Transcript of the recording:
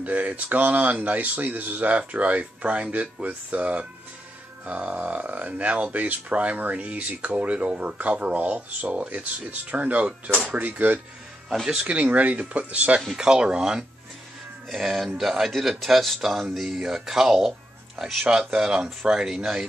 It's gone on nicely. This is after I've primed it with enamel-based primer and easy coated over Koverall, so it's turned out pretty good. I'm just getting ready to put the second color on, and I did a test on the cowl. I shot that on Friday night.